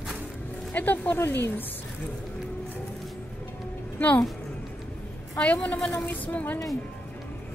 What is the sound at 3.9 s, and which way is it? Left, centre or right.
Speech, left.